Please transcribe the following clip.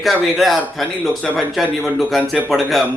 एका वेगळ्या अर्थाने लोकसभांच्या निवडणुकांचे पडघम.